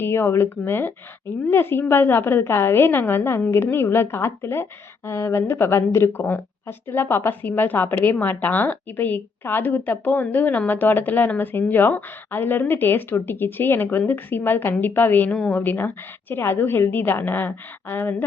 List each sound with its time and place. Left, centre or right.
0.0 s a woman's voice: left